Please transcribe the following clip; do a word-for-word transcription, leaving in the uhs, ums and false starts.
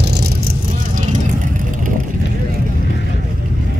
(no speech)